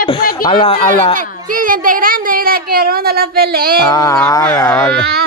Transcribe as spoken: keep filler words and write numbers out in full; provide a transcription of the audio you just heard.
A la, a la... Sí, gente grande, mira que hermano la pelea. Ah, vale.